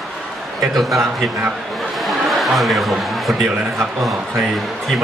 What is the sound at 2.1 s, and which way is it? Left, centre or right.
Chuckle, centre.